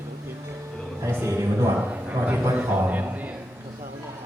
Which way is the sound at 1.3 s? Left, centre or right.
Right.